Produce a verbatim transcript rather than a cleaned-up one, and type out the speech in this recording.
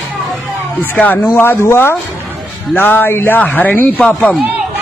इसका अनुवाद हुआ ला इला हरणी पापम।